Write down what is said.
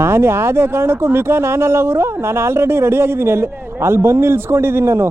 ನಾನು ಯಾವುದೇ ಕಾರಣಕ್ಕೂ ಮಿಕಾ ನಾನಲ್ಲ ಅವರು. ನಾನು ಆಲ್ರೆಡಿ ರೆಡಿ ಆಗಿದ್ದೀನಿ. ಅಲ್ಲಿ ಬಂದು ನಿಲ್ಸ್ಕೊಂಡಿದ್ದೀನಿ ನಾನು.